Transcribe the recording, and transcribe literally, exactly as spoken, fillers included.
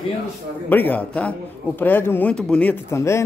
Obrigado, tá? O prédio muito bonito também.